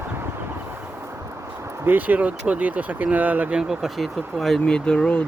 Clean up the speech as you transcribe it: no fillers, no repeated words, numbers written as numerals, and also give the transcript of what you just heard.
Busy road po dito sa kinalalagyan ko kasi ito po ay middle road.